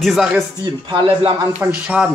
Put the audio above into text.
Die Sache ist die, ein paar Level am Anfang schaden.